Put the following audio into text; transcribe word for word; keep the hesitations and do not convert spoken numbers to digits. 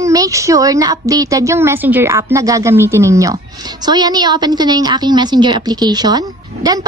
Make sure na updated yung Messenger app na gagamitin ninyo. So, yan, i-open ko na yung aking Messenger application. Then,